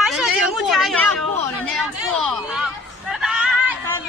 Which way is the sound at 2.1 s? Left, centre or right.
Centre.